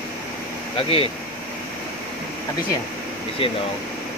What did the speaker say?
Lagi. Habisin. Habisin dong.